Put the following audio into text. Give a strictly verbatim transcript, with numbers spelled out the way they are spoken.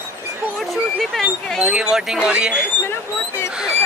Sport shoes नहीं पहन के आई। बाकी वोटिंग हो रही है। इसमें ना बहुत तेज।